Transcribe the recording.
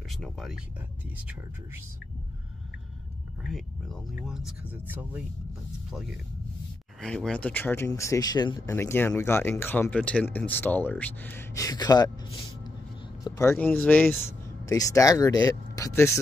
There's nobody at these chargers. All right, we're the only ones because it's so late. Let's plug it. All right, we're at the charging station, and again, we got incompetent installers. You got the parking space, they staggered it, but this